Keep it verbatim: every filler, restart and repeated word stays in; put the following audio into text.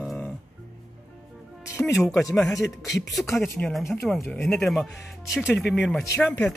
힘이 좋을 것 같지만 사실 깊숙하게 충전하려면 삼 점 오 좋아요. 옛날에는 막 칠천육백 밀리암페어 막 칠 암페어.